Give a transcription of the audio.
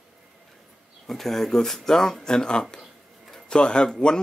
Okay, it goes down and up. So I have one.